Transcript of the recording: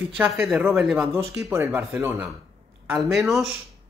Fichaje de Robert Lewandowski por el Barcelona, al menos.